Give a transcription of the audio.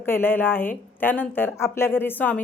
केलेला आहे. त्यानंतर आपल्या घरी स्वामी.